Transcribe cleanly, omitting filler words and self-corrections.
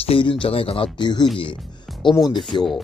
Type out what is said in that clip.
しているんじゃないかなっていうふうに思うんですよ。